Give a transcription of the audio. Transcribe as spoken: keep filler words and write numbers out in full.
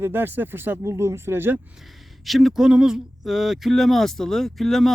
Derse fırsat bulduğum sürece. Şimdi konumuz e, külleme hastalığı. Külleme